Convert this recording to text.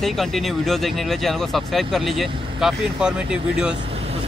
ही continue videos देखने के लिए चैनल को सब्सक्राइब कर लीजिए, काफ़ी इन्फॉर्मेटिव वीडियोस।